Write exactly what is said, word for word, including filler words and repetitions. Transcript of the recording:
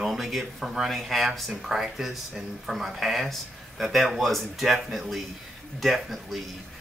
Normally get from running halves in practice and from my past, that that was definitely, definitely.